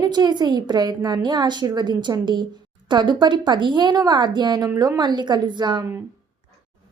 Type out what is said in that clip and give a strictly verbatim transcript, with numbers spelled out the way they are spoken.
చేసే ఈ ప్రయత్నాన్ని ఆశీర్వదించండి. తదుపరి పదిహేనవ అధ్యయనంలో మళ్ళీ కలుద్దాం.